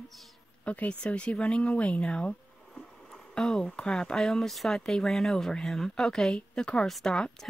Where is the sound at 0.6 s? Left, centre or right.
Left.